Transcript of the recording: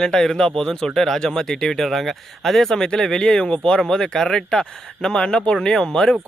இருந்தால் போதும்னு சொல்லிட்டு ராஜம்மா திட்டி விட்டுறாங்க. அதே சமயத்தில் வெளியே இவங்க போகும்போது கரெக்டாக நம்ம அன்னபூர்ணியும் மறு